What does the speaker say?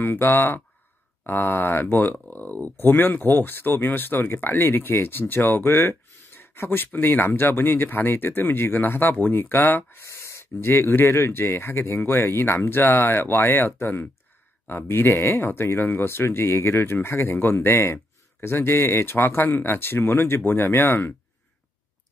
뭐 go면 go, 스톱이면 스톱 이렇게 빨리 이렇게 진척을 하고 싶은데 이 남자분이 이제 반응이 뜨뜨미지근하다 보니까 이제 의뢰를 이제 하게 된 거예요. 이 남자와의 어떤 미래, 어떤 이런 것을 이제 얘기를 좀 하게 된 건데, 그래서 이제 정확한 질문은 이제 뭐냐면,